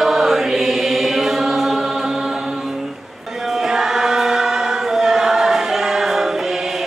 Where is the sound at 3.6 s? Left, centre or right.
Centre.